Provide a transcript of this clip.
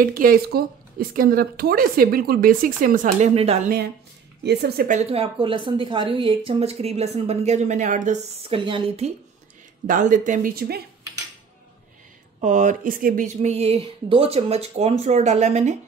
किया इसको। इसके अंदर अब थोड़े से बिल्कुल बेसिक से मसाले हमने डालने हैं। ये सबसे पहले तो मैं आपको लहसुन दिखा रही हूँ। ये 1 चम्मच करीब लहसुन बन गया जो मैंने 8-10 कलियां ली थी, डाल देते हैं बीच में। और इसके बीच में ये 2 चम्मच कॉर्नफ्लोर डाला है मैंने।